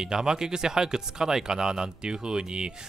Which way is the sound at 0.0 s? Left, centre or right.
Right.